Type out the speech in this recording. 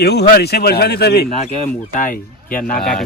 એવું હા, રીસે બળશો નહીં તમે. ના કહેવાય, મોટા ઘેર ના કાઢી.